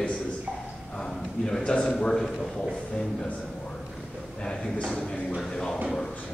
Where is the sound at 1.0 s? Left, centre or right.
Centre.